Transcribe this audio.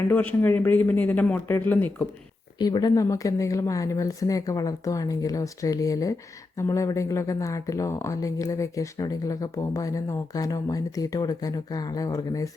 2 വർഷം കഴിയുമ്പോഴേക്കും പിന്നെ ഇതിന്റെ മുട്ടയിടൽ നിൽക്കും. ഇവിടെ നമുക്ക് എന്തെങ്കിലും ആനിമൽസിനെയൊക്കെ വളർത്തുവാണെങ്കിൽ ഓസ്ട്രേലിയയിൽ നമ്മൾ എവിടെയെങ്കിലുമൊക്കെ നാട്ടിലോ അല്ലെങ്കിൽ വെക്കേഷൻ എവിടെയെങ്കിലുമൊക്കെ പോകുമ്പോൾ അതിനെ നോക്കാനോ അതിന് തീറ്റ കൊടുക്കാനോ ഒക്കെ ആളെ ഓർഗനൈസ്.